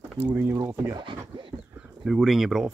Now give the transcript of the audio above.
Nu går det inget bra för Gert. Nu går det inget bra.